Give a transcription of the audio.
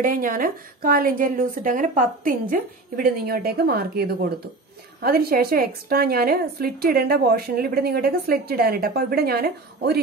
ഇവിടെ ഞാൻ 1/4 inch loose ഇട്ട് അങ്ങനെ 10 ഇഞ്ച് ഇവിടെ ഇങ്ങോട്ടേക്ക് മാർക്ക് ചെയ്ത് കൊടുത്തു. അതിനുശേഷം എക്സ്ട്രാ ഞാൻ സ്ലിറ്റ് ഇടേണ്ട പോർഷനിൽ ഇവിടെ ഇങ്ങോട്ടേക്ക് സ്ലിറ്റ് ഇടാനായിട്ട്, അപ്പൊ ഇവിടെ ഞാൻ 1